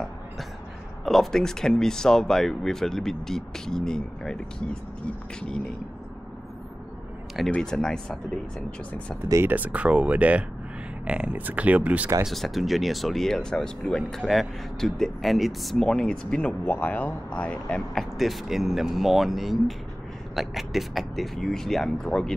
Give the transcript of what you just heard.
A lot of things can be solved with a little bit deep cleaning, right? The key is deep cleaning. Anyway, it's a nice Saturday. It's an interesting Saturday. There's a crow over there. And it's a clear blue sky, so Saturn journey Soleil, so it's blue and clear today. And it's morning. It's been a while. I am active in the morning, like active, active. Usually I'm groggy.